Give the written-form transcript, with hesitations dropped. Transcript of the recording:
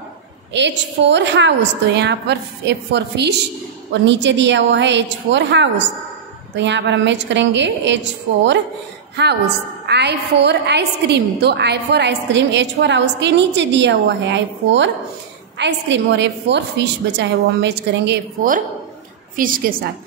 H for house, तो यहाँ पर F for fish और नीचे दिया हुआ है H for house, तो यहाँ पर हम मैच करेंगे H for house. I for ice cream, तो I for ice cream H for house के नीचे दिया हुआ है, I for ice cream, और F for fish बचा है, वो हम मैच करेंगे F for fish के साथ।